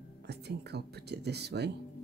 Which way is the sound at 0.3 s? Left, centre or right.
Right.